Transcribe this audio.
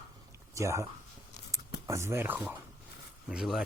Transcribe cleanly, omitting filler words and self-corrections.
Тяга зверху. Желательно.